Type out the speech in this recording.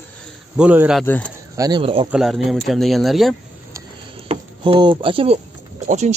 Bo'laveradi. Qani bir orqalarini ham ukam deganlarga. Xo'p, aka, bu oching.